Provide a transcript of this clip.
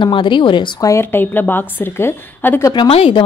இந்த மாதிரி ஒரு ஸ்கொயர் டைப்பில் பாக்ஸ் இருக்குது. அதுக்கப்புறமா இதை